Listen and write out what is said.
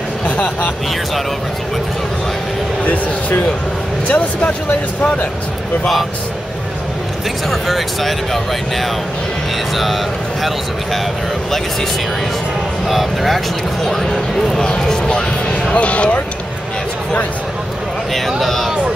The year's not over until winter's over, in my opinion. This is true. Tell us about your latest product for Vox. The things that we're very excited about right now is the pedals that we have. They're a legacy series. They're actually Korg, which is part of... Oh, Korg? Yeah, it's a Korg. Nice. And